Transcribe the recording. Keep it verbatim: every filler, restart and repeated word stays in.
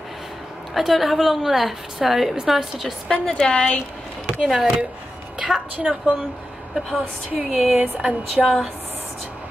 I don't have long left, so it was nice to just spend the day, you know, catching up on the past two years and just